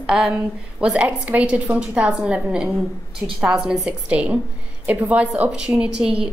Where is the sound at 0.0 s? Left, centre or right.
Centre.